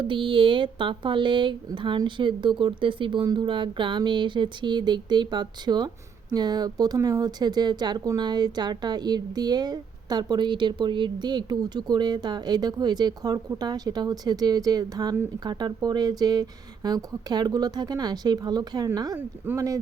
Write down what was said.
দিয়ে তাফালে ধান সেদ্ধ করতেছি বন্ধুরা, গ্রামে এসেছি দেখতেই পাচ্ছ। প্রথমে হচ্ছে যে চার কোনায় চারটা ইট দিয়ে, তারপরে ইটের পর ইট দিয়ে একটু উঁচু করে তা এই দেখো এই যে খড়কুটা, সেটা হচ্ছে যে যে ধান কাটার পরে যে খ্যাড়গুলো থাকে না, সেই ভালো খ্যাড় না, মানে।